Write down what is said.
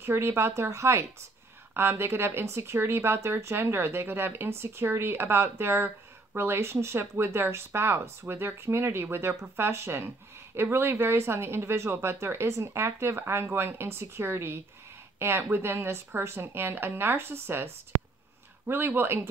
About their height. They could have insecurity about their gender. They could have insecurity about their relationship with their spouse, with their community, with their profession. It really varies on the individual, but there is an active, ongoing insecurity and within this person. And a narcissist really will engage.